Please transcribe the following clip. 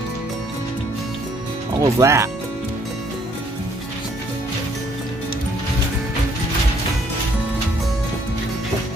What was that?